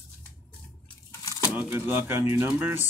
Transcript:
Well, good luck on your numbers.